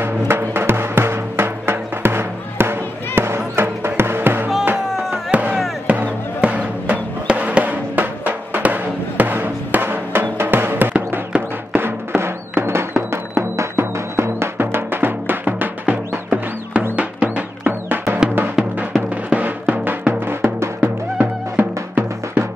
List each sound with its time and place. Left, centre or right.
0.0 s music: right
5.3 s chop: centre
5.9 s music: centre
18.6 s music: centre
19.0 s music: right
21.2 s music: right